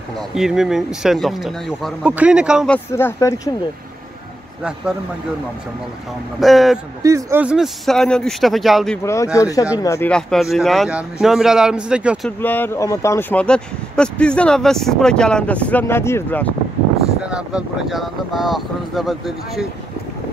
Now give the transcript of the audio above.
Pul alır. 20 min Hüseyn doktor. 20 mindən yuxarı Bu məndən klinikanın bəs rəhbəri kimdir? Rəhbərini mən görməmişəm vallahi tamamla. Biz özümüz səninlə 3 dəfə gəldik bura, görüşə bilmədik rəhbərliklə. Nömrələrimizi də götürdülər, amma danışmadılar. Bəs bizdən əvvəl siz bura gələndə sizə nə deyirdilər? Sizdən əvvəl bura gələndə mənə axırıncı dəfə dedi ki,